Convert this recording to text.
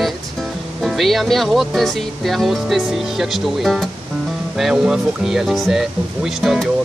Und wer mehr hat als ich, der hat das sicher gestohlen. Weil einfach ehrlich sein und Wohlstand ja.